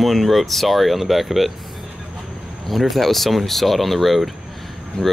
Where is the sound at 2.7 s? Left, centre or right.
Centre.